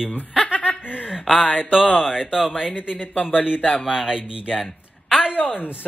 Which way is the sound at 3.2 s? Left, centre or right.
Left.